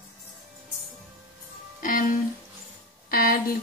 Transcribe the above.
And add